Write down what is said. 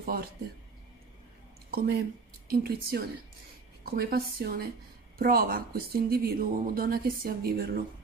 Forte, come intuizione, come passione, prova questo individuo, uomo o donna che sia, a viverlo.